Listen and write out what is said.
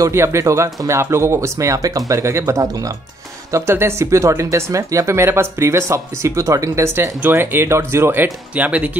OTA update होगा तो मैं आप लोगों को उसमें यहाँ पे कंपेयर करके बता दूंगा। तो अब चलते हैं CPU throttling test में। तो यहाँ पे मेरे पास previous CPU throttling test है जो है A.08। तो यहाँ पे देखिए।